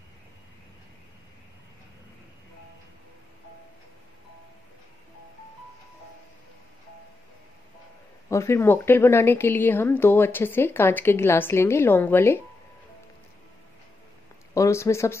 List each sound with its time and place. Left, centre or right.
8.3 s a woman's voice: centre
14.5 s speech: centre